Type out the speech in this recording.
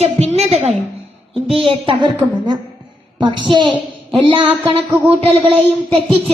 ഭിന്നതകൾ ഇന്ത്യയെ തകർക്കുമെന്ന്. പക്ഷേ എല്ലാ കണക്കുകൂട്ടലുകളെയും തെറ്റിച്ച്.